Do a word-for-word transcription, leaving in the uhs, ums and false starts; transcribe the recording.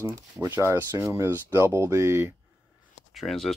Which I assume is double the transistor.